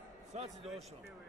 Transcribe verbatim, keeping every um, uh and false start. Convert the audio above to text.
Sad si došao.